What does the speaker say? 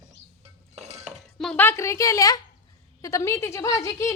मग भाकरी केल्या, तिथं मेथीची भाजी केली.